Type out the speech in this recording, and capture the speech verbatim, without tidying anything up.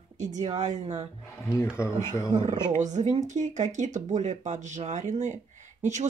Идеально Не хорошие оладушки. Розовенькие, какие-то более поджаренные. Ничего.